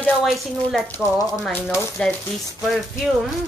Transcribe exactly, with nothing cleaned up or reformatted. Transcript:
The way, sinulat ko on my notes that this perfume.